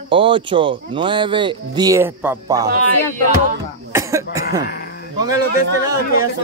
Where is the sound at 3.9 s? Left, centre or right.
Centre.